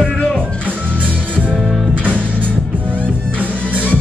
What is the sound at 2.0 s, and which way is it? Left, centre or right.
Music, right.